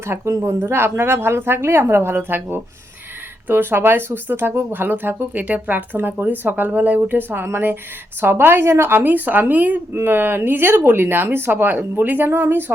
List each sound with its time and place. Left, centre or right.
0.3 s speech: right
9.9 s speech: right